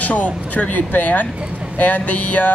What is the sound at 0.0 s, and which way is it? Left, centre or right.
A woman's voice, left.